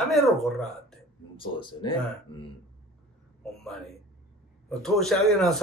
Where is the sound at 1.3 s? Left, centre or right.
Centre.